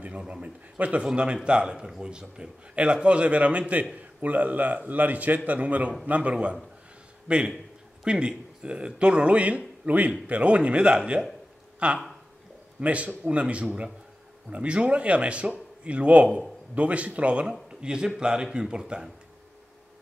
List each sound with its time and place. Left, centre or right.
0.3 s a man's voice: right